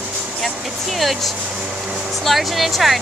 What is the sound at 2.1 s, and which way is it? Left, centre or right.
Speech, centre.